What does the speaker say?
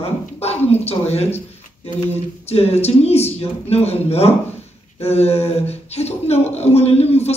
بعض المقتضيات يعني تمييزية نوعا ما، حيث أنه أولا لم يفصل.